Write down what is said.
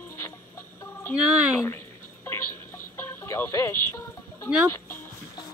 9. Go fish. Nope.